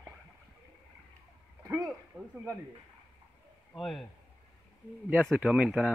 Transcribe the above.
Dia sudah minta.